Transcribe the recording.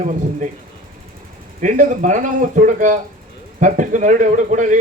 వలసింది. రెండోది, మరణము చూడక తప్పించుకున్న నరుడు ఎవడు కూడా.